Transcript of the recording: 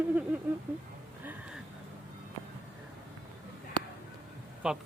กอด